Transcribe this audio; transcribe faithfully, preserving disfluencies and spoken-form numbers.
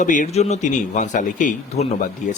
তবে এর জন্য তিনি ভানসালিকেই ধন্যবাদ দিয়েছেন।